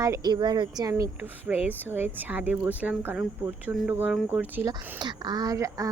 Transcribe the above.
আর এবার হচ্ছে আমি একটু ফ্রেশ হয়ে ছাদে বসলাম, কারণ প্রচণ্ড গরম করছিল। আর।